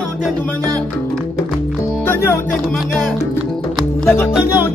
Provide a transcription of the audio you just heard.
Tɛ ɲuman kɛ, tɔɲɔw tɛ ɲuman kɛ, ne ko tɔɲɔw.